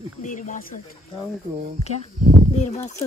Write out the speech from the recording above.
क्या?